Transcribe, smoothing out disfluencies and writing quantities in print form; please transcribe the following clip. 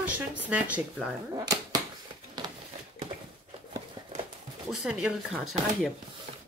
Schön snatchig bleiben. Wo ist denn Ihre Karte? Ah, hier.